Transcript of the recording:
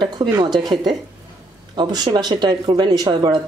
খুবই মজা খেতে, অবশ্যই বাসায় ট্রাই করবেন এই শবে বরাত।